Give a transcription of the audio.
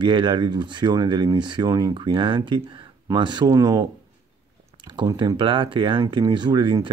Vi è la riduzione delle emissioni inquinanti, ma sono contemplate anche misure di